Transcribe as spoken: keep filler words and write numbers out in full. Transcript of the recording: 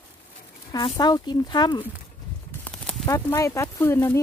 หาเช้ากินค่ำ ตัดไม้ตัดฟืนแนวนี้